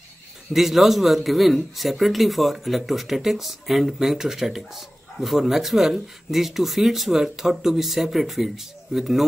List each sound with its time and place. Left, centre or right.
0.5 s speech: centre